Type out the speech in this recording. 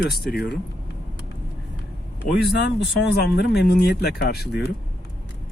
Gösteriyorum. O yüzden bu son zamları memnuniyetle karşılıyorum.